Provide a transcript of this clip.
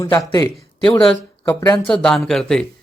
टाकते, तेवढंच कपड्यांचं दान करते.